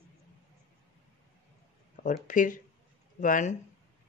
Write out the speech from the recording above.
और फिर 1।